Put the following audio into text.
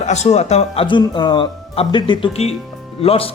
असो, आता अजून अपडेट देतो की लॉट्स.